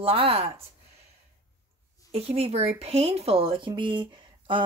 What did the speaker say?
Lot. It can be very painful. It can be